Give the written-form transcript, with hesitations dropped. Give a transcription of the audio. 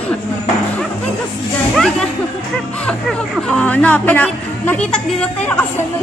Ay, kasjay. Oh, no, Nakita dito tayo kasi.